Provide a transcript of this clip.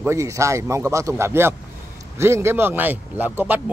Có gì sai mong các bác thông cảm nhé. Riêng cái món này là có bắt.